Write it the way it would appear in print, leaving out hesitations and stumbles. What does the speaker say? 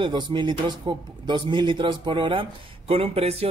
De 2000 litros por hora con un precio